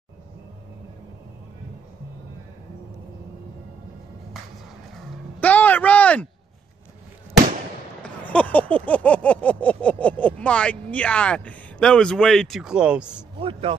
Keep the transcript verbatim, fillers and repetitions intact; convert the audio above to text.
Throw it, run! Oh my God. That was way too close. What the?